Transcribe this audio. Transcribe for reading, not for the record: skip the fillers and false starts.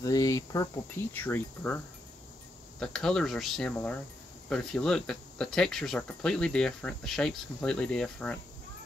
The purple Peach Reaper, the colors are similar, but if you look, the textures are completely different, the shape's completely different.